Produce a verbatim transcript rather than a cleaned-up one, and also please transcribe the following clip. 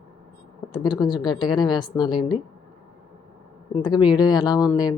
కొత్తిమీర కొంచెం గట్టిగానే వేస్తున్నానులేండి. ఇంతకీ వీడియో ఎలా ఉంది?